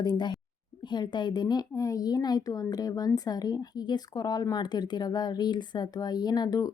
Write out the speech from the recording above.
ಹೇಳ್ತಾ ಇದ್ದೇನೆ. ಏನಾಯಿತು ಅಂದರೆ, ಒಂದು ಸಾರಿ ಹೀಗೆ ಸ್ಕ್ರಾಲ್ ಮಾಡ್ತಿರ್ತೀರಲ್ವ ರೀಲ್ಸ್ ಅಥವಾ ಏನಾದರೂ.